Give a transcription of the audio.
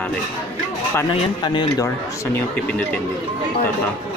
Paano yan? Paano yung door? Saan yung pipindutin dito? Ito, to.